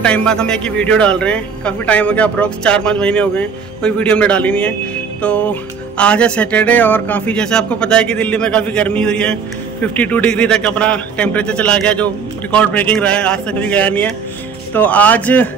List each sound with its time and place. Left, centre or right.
0.0 s music: centre